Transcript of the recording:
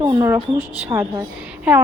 অন্যরকম স্বাদ হয়। হ্যাঁ।